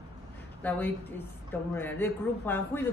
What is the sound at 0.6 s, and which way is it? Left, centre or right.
A woman's voice, centre.